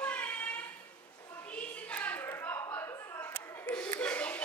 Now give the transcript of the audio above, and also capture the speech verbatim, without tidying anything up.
我第一次看到有人把我画的这么。